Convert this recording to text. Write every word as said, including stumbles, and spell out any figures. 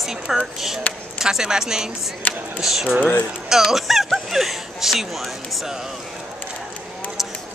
Perch. Can I say last names? Sure. Oh, she won, so.